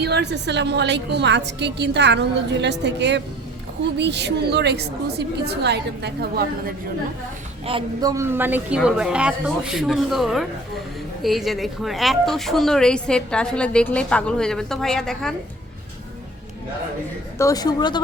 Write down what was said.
Viewers, আসসালামু আলাইকুম। আজকে কিন্তু আনন্দ জুয়েলার্স থেকে খুবই সুন্দর এক্সক্লুসিভ কিছু আইটেম দেখাবো আপনাদের জন্য। একদম মানে কি বলবো, এত সুন্দর। এই যে দেখুন, এত সুন্দর এই সেটটা, আসলে দেখলেই পাগল হয়ে যাবেন। তো ভাইয়া দেখান। তো সুব্রত।